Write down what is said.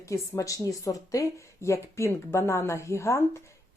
Такі смачні сорти, як Пінк Банана Гігант.